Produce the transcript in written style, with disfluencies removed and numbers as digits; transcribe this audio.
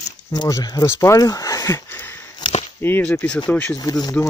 Може, розпалю. І вже після того щось буду думати.